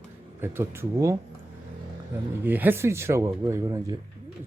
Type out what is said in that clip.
벡터 2고, 그다음에 이게 hat switch라고 하고요. 이거는 이제